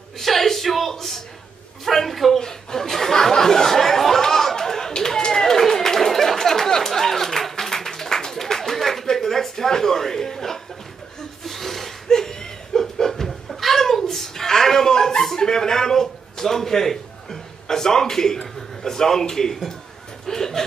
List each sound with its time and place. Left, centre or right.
0.2 s speech: centre
2.4 s a sound: centre
12.1 s laughter: centre
13.0 s a sound: centre
15.3 s a man's voice: left
20.2 s chuckle: centre